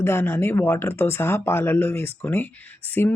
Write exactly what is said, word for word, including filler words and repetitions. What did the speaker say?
దానాన్ని వాటర్తో సహా పాలల్లో వేసుకొని సిమ్.